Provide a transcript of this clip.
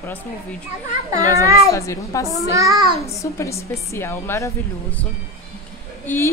Próximo vídeo nós vamos fazer um passeio super especial, maravilhoso. E